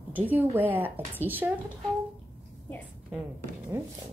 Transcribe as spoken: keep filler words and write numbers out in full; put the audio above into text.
Do you wear a t-shirt at home? Yes. Mm-hmm.